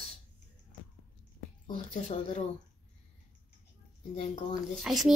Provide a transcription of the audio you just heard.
Oh, look, there's a little. And then go on this. I just need.